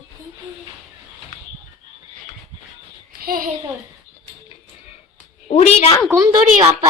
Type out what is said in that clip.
헤헤. 우리랑 곰돌이 아빠.